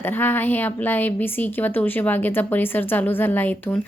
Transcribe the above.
तर हा आहे आपला ABC किंवा तुळशीबागेचा परिसर चालू झाला इथून.